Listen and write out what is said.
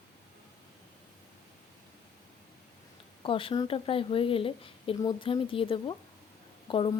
কষানোটা প্রায় হয়ে গেলে এর মধ্যে আমি দিয়ে দেবো গরম।